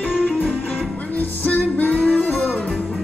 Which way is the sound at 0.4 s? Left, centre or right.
Left.